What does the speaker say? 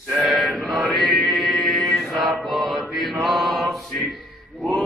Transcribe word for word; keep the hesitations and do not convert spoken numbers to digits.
Σε γνωρίζ' από την όψη.